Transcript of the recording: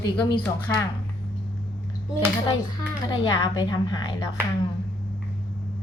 ติก็มีสองข้าง มี แต่ สองข้าง พัทยาเอาไปทำหายแล้วข้าง